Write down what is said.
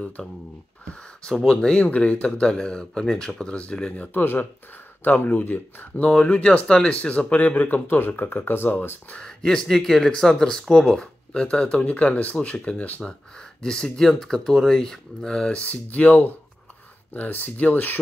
Там, Свободная Ингрия и так далее, поменьше подразделения тоже, там люди. Но люди остались и за поребриком тоже, как оказалось. Есть некий Александр Скобов, это уникальный случай, конечно, диссидент, который сидел еще.